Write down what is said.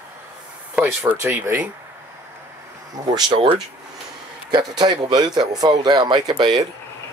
Place for a TV. More storage. Got the table booth that will fold down, make a bed.